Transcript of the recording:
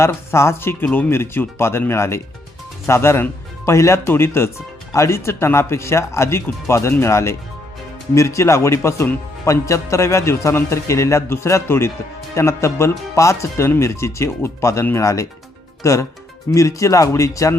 600 kilo मिरची उत्पादन मिळाले. साधारण पहिल्या तोडीतच 2.5 टनापेक्षा अधिक उत्पादन मिळाले. मिरची लागवडीपासून 75व्या दिवसानंतर केलेल्या दुसऱ्या तोडीत त्यांना तब्बल 5 टन मिरचीचे उत्पादन मिळाले. तर मिरची लागवडीच्या